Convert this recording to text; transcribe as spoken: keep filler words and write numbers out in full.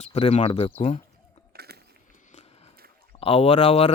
Spray ಮಾಡಬೇಕು. ಅವರವರ.